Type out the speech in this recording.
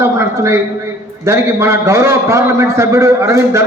నడుస్తున్నాయి. దానికి మన గౌరవ పార్లమెంట్ సభ్యుడు అరవింద్.